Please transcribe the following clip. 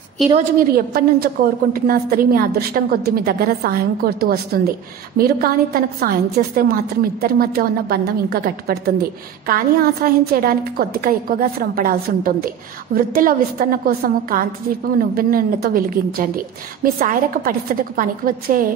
ఈ రోజు మీరు ఎప్పటి నుంచో కోరుకుంటున్న స్త్రీ మీ అదృష్టం కొద్దీ మీ దగ్గర సాయం కోరుతూ వస్తుంది. మీరు కానీ తనకు సాయం చేస్తే మాత్రం ఇద్దరి మధ్య ఉన్న బంధం ఇంకా గట్టిపడుతుంది. కానీ ఆ సాయం చేయడానికి కొద్దిగా ఎక్కువగా శ్రమ పడాల్సి ఉంటుంది. వృత్తిలో విస్తరణ కోసము కాంతి దీపం నువ్వు నూనెతో వెలిగించండి. మీ శారీరక పరిస్థితికి పనికి వచ్చే.